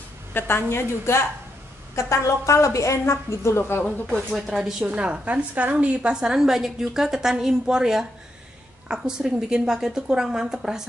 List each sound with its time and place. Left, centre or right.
0.3 s a woman's voice: left
4.3 s speech: centre
4.9 s a woman's voice: centre
6.1 s a woman's voice: centre